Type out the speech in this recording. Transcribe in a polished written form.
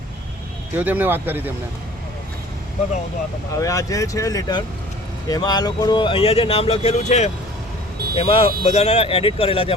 તેવું તેમને વાત કરી તેમને. હવે આ જે છે લેટર, એમાં આ લોકોનું અહીંયા જે નામ લખેલું છે એમાં બધાના એડિટ કરેલા છે.